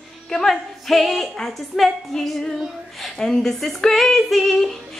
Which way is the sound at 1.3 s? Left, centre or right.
Centre.